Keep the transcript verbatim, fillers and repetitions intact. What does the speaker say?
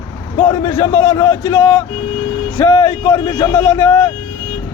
কর্মী সম্মেলন হয়েছিল। সেই কর্মী সম্মেলনে।